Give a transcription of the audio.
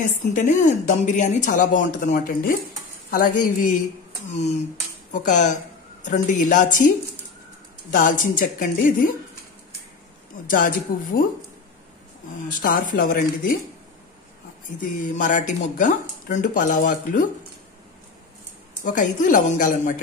వేసుకుంటేనే దమ్ బిర్యానీ చాలా బాగుంటుంది అనమాట అండి. అలాగే ఇవి ఒక 2 ఇలాచి, దాల్చిన చెక్క అండి, ఇది జాజి పువ్వు, స్టార్ ఫ్లవర్ అండి, ఇది మరాఠీ మొగ్గ, 2 పలావాకులు, ఒక 5 లవంగాలు అనమాట.